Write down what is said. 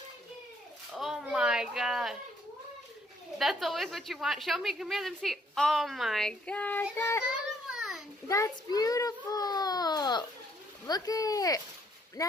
Oh my God. That's always what you want. Show me. Come here. Let me see. Oh my God. That's beautiful. Look at.